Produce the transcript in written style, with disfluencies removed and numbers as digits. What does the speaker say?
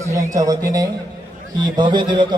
असोसिएशनच्या वतीने ही भव्य दिव्य.